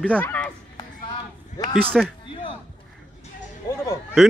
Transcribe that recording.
Bir daha. İste.